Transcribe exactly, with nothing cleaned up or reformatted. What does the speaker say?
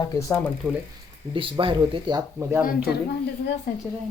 सामान ठेवलंय. डिश बाहेर होते, ती आतमध्ये आणून ठेवली. भांडेच घासायचे राहिले.